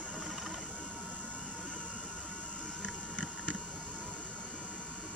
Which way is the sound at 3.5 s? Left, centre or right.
Left.